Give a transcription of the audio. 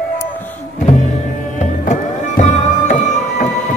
(no speech)